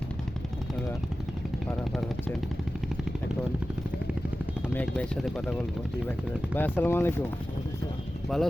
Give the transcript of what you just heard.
আপনারা পারাপার হচ্ছেন। এখন আমি এক ভাইয়ের সাথে কথা বলবো। ভাই আসসালামু আলাইকুম, ভালো।